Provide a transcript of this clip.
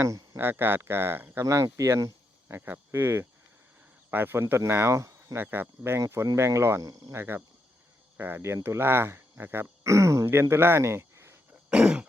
อากาศก็กำลังเปลี่ยนนะครับ คือ ปลายฝนต้นหนาวนะครับ แบ่งฝนแบ่งร้อนนะครับ ก็เดือนตุลานะครับ เดือนตุลานี่